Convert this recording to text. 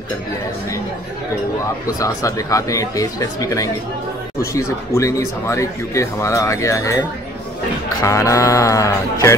कर दिया है हमने, तो आपको साथ साथ दिखाते हैं, टेस्ट टेस्ट भी कराएंगे। खुशी से फूले नहीं हमारे, क्योंकि हमारा आ गया है खाना।